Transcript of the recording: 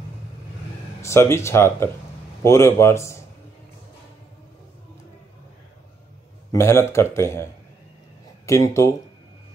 सभी छात्र पूरे वर्ष मेहनत करते हैं, किंतु।